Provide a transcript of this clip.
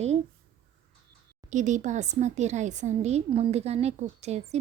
ఇది బాస్మతి రైస్ అండి. ముందుగానే కుక్ చేసి.